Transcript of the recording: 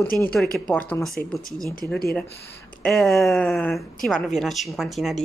Contenitori che portano 6 bottiglie, intendo dire, ti vanno via una cinquantina di